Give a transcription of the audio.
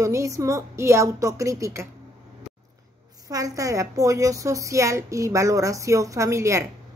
Y autocrítica. Falta de apoyo social y valoración familiar.